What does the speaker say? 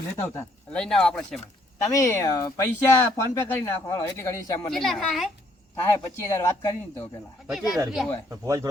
લેતા આવતા. લઈને આવો આપણે સેમન. તમે પૈસા ફોન પે કરી નાખો, હાલો, એટલી ઘડી સેમન લઈને આવો. કેટલા થાય? થાય 25,000, વાત કરી ને તો પેલા. 25,000 રૂપિયા. ઓય. તો ભુવાજી.